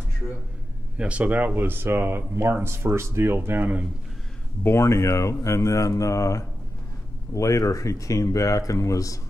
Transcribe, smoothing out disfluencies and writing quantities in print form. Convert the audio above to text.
Trip. Yeah, so that was Martin's first deal down in Borneo, and then later he came back and was